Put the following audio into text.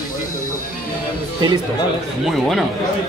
Estoy listo, ¿vale? Muy bueno.